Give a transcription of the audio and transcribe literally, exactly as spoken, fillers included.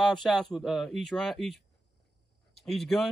Five shots with uh, each round, each each gun.